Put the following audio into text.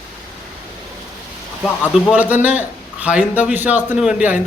അപ്പോൾ അതുപോലെ തന്നെ ഹൈന്ദവ വിശ്വാസത്തിന് വേണ്ടി, ഹൈന്ദവ